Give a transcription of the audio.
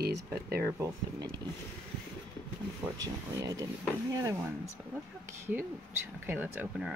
But they were both the mini. Unfortunately, I didn't find the other ones, but look how cute. Okay, let's open her